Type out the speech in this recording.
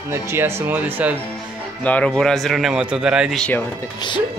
Znači ja sam ovde sad, dobro, burazeru, nemoj to da radiš, jebote.